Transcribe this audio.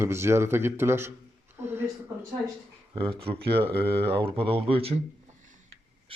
Bir ziyarete gittiler. Orada 5 dakika bir çay içtik. Evet, Rukiye Avrupa'da olduğu için.